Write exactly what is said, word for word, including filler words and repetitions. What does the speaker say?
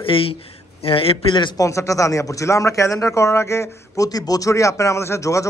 এই এপ্রিলের স্পন্সরটা তানিয়াপুর ছিল। আমরা ক্যালেন্ডার করার আগে প্রতি বছরই আপনারা আমাদের সাথে যোগাযোগ।